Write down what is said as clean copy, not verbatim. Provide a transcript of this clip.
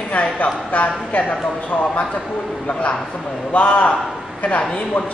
ยังไงกับการที่แกนนำนปชมักจะพูดอยู่หลังๆเสมอว่าขณะนี้มวล